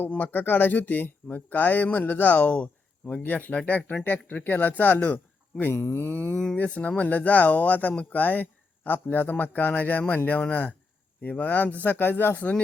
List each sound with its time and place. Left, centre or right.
0.0 s a man's voice: left
5.7 s speech: left